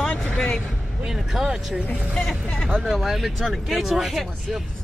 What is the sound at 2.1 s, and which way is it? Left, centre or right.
Speech, centre.